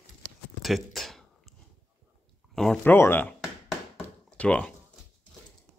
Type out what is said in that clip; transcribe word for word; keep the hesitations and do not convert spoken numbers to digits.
Titt. Det har varit bra det. Tror jag.